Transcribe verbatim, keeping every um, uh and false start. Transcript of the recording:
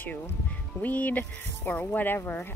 To weed or whatever.